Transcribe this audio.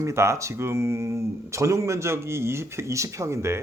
지금 전용 면적이 20평인데.